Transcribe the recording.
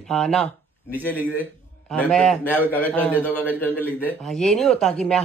हाँ ना, नीचे लिख दे। हाँ, मैं कागज पेन देता हूँ, कागज पेन में लिख दे। हाँ, ये नहीं होता कि मैं।